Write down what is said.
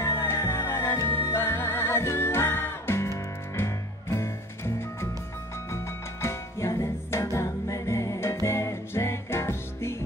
Ja ne znam da mene gde čekaš ti.